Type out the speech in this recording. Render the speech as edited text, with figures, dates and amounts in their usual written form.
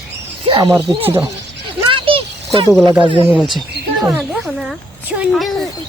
আমার পিচ্ছিটা কতগুলা গাছ ভেঙে ফেলছে। দেখো না।